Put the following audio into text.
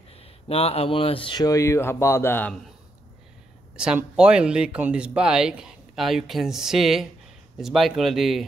Now I want to show you about some oil leak on this bike. You can see this bike already.